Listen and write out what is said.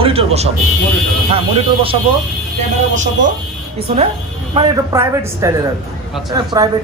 Monitor বসাবো, হ্যাঁ monitor বসাবো, ক্যামেরা বসাবো পিছনে, মানে এটা প্রাইভেট স্টাইলের আর কি। আচ্ছা, প্রাইভেট।